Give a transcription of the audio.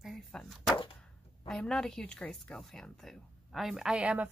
Very fun. I am not a huge grayscale fan, though. I am a